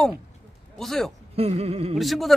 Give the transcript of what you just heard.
오세요. 우리 친구들.